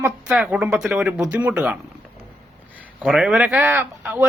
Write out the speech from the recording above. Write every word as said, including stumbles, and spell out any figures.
കുടുംബത്തിലെ ഒരു ബുദ്ധിമുട്ട് കാണുന്നുണ്ട്. കുറേ പേരൊക്കെ.